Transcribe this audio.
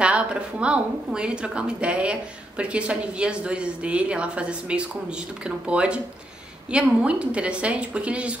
Pra fumar um com ele, trocar uma ideia, porque isso alivia as dores dele. Ela faz isso meio escondido, porque não pode. E é muito interessante porque eles